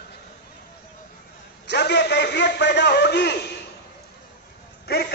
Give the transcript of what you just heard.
जब ये कैफियत पैदा होगी फिर।